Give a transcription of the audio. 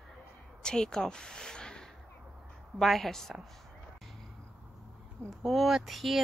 Take off by herself. Вот here.